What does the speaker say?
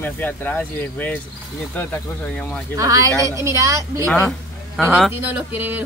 Me fui atrás y después, y en toda esta cosa veníamos aquí platicando. Mira, Lipe, el destino los quiere ver.